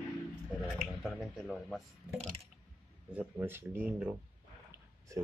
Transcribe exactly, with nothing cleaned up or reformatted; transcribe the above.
Pero lamentablemente los demás no están. Es el primer cilindro.